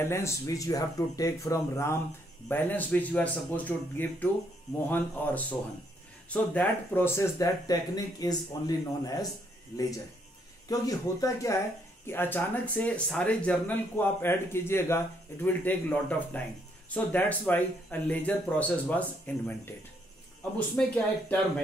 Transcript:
Balance which you have to take from Ram, balance which you are supposed to give to Mohan or Sohan. So that process, that technique is only known as ledger. क्योंकि होता क्या है कि अचानक से सारे journal को आप ऐड कीजिएगा, it will take lot of time. So that's why a ledger process was invented. अब उसमें क्या एक टर्म है।